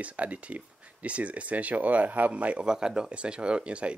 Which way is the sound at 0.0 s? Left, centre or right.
Right.